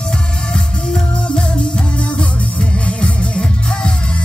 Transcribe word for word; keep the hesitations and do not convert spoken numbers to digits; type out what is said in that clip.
너만 바라볼 때.